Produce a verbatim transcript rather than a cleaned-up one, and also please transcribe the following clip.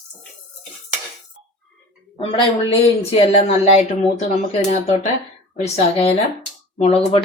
നമ്മുടെ ഉള്ളി ഇഞ്ചി എല്ലാം നല്ലതായിട്ട് മൂത്ത് നമുക്കിതിനകത്തോട്ട് ഒരു ശകലം മുളക് പൊടി.